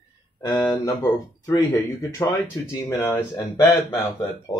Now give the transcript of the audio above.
And number three here, you could try to demonize and badmouth that